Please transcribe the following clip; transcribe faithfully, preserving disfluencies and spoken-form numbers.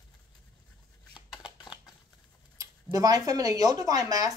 Divine Feminine, your divine masculine.